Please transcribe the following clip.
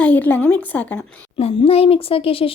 തൈരിലങ്ങ് mix ആക്കണം. നന്നായി മിക്സാക്കിയ ശേഷം.